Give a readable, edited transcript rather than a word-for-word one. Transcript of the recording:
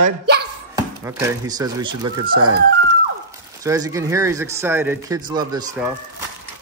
Yes! Okay, he says we should look inside. So as you can hear, he's excited. Kids love this stuff.